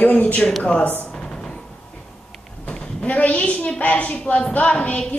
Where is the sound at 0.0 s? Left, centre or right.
Left.